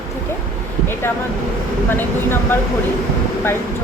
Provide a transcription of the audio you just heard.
থেকে। এটা আমার 2 নাম্বার ঘড়ি বাড়ির।